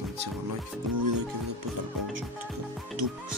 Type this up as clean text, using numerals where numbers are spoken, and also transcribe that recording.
Цела ноќ. Во видео ќе ви да потам обично тука тук.